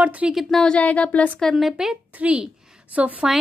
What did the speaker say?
और 3 कितना हो जाएगा प्लस करने पे 3। So find.